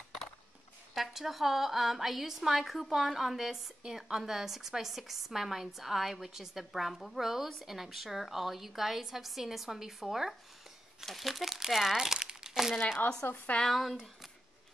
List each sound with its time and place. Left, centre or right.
0.9 s speech: centre
13.2 s speech: left
13.7 s speech: centre